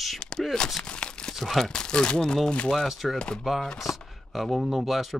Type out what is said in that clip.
Spit. So there was one lone blaster at the box, one lone blaster.